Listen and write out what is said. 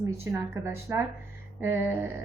için arkadaşlar.